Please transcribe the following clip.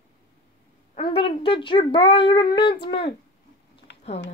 I'm gonna get you, boy, you mince me. Oh no.